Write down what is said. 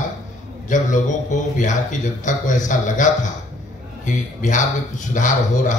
जब लोगों को, बिहार की जनता को ऐसा लगा था कि बिहार में कुछ सुधार हो रहा।